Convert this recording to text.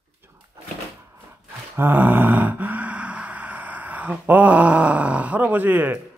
아, 할아버지.